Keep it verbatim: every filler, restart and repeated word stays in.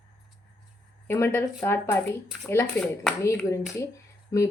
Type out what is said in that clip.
ఏమంటారు? Third party ఎలా feel అవుతుంది మీ గురించి? మీ.